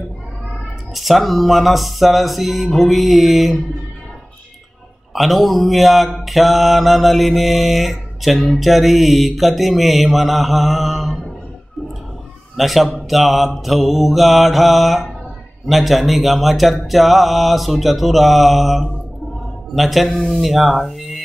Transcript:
ಸನ್ಮನಸ್ಸರಸಿ ಭುವಿ ಅನುವ್ಯಾಖ್ಯಾನನಲಿನೆ ಚಂಚರೀಕತಿ ಮೇ ಮನಃ. ನ ಶಬ್ದಾಬ್ಧೌ ಗಾಢಾ ನ ಚ ನಿಗಮಚರ್ಚಾಸು ಚತುರಾ ನ ಚ ನ್ಯಾಯೇ.